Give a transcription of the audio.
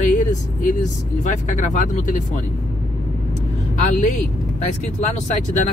Eles vai ficar gravado no telefone. A lei tá escrito lá no site da